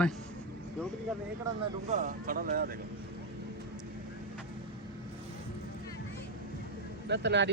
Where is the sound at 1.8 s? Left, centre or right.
Right.